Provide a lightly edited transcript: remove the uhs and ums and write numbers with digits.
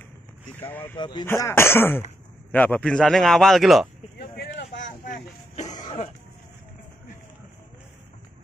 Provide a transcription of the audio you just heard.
Dikawal Babinsa. Ya, Babinsane ngawal iki lho.